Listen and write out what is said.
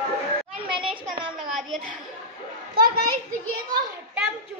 मैंने इसका नाम लगा दिया था। तो गाइस ये तो हट्टा।